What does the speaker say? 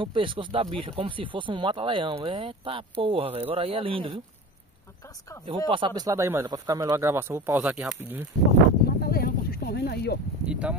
No pescoço da bicha, como se fosse um mata-leão. Eita porra, velho. Agora aí é lindo, viu? Eu vou passar pra esse lado aí, mano, pra ficar melhor a gravação. Vou pausar aqui rapidinho. Mata-leão, vocês estão vendo aí, ó. E tá.